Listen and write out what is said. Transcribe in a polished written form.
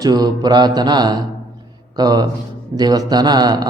ಪುರಾತನ ದೇವಸ್ಥಾನ.